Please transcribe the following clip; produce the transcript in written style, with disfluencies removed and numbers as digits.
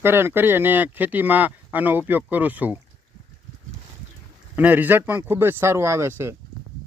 કરી અને ખેતીમાં આનો ઉપયોગ કરું છું અને રિઝલ્ટ પણ ખૂબ જ સારું આવે છે.